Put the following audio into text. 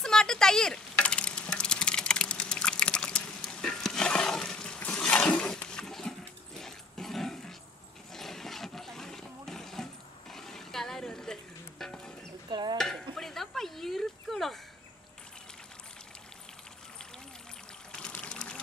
மாட்டு தயிர். கலர் வந்து இப்படிதான்ப்பா இருக்கணும்.